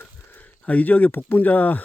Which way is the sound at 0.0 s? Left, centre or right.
Left.